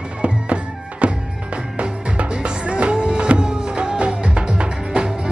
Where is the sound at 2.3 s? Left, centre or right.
Right.